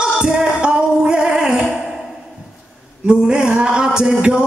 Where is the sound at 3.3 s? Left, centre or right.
Centre.